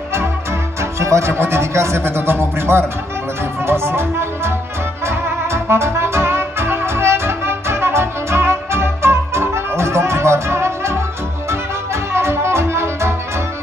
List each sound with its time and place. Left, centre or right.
0.9 s music: right
1.3 s speech: right
1.7 s speech: right
3.6 s music: right